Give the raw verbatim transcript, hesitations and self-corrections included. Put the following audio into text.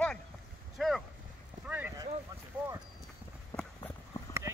One, two, three, four.